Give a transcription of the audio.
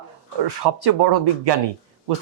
সবচেয়ে বড় বিজ্ঞানী।